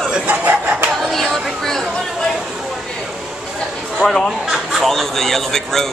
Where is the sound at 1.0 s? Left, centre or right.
Centre.